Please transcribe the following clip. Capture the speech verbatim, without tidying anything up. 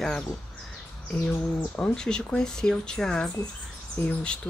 Tiago. Eu, antes de conhecer o Tiago, eu estudei.